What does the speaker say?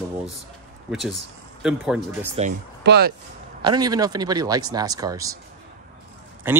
Which is important with this thing. But I don't even know if anybody likes NASCARs. And